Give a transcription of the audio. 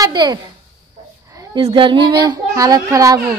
देख, इस गर्मी में हालत खराब हो।